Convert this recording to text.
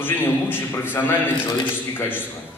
Лучшие профессиональные человеческие качества.